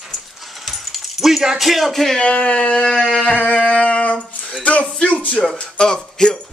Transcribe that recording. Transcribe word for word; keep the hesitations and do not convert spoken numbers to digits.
We got Cam Cam, the future of hip.